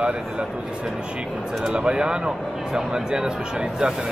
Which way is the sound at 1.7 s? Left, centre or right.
Centre.